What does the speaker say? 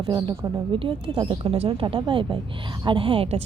অন্য কোনো ভিডিওতে, ততক্ষণের জন্য tata, bye bye. আর হ্যাঁ, এটা।